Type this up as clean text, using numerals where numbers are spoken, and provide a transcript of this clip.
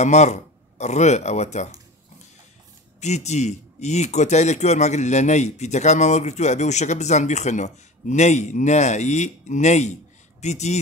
مەڕ ڕ ئەوەتە. پیتی ی کۆتایی لە کوێ وەرمان گرت؟ لە نەی. پیتەکانمان وەرگرتووە، ئەبێ وشەکە بزان بیخوێنەوە. نەی، نە، ی، نەی. پیتی.